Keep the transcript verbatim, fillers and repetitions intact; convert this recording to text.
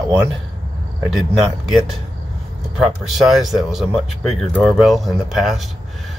One. I did not get the proper size. That was a much bigger doorbell in the past.